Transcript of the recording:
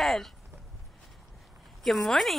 Good morning.